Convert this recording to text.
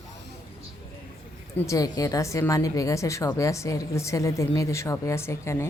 Jacket আছে, money bag আছে, সবই আছে। ছেলেদের মেয়েদের সবই আছে এখানে।